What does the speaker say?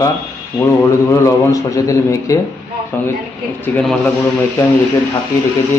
গুঁড়ো, হলুদ গুঁড়ো, লবণ, সরষে তেল মেখে, সঙ্গে চিকেন মশলা গুঁড়ো মেখে আমি ঢাকিয়ে রেখে দিয়ে।